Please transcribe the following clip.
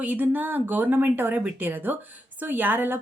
ಇದನ್ನು ಗೌರ್ನಮೆಂಟ್ ಅವರೇ ಬಿಟ್ಟಿರೋದು. ಸೊ ಯಾರೆಲ್ಲ